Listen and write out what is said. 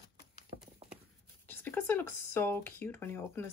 Just because they look so cute when you open this.